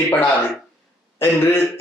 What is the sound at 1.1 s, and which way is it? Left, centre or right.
Speech, left.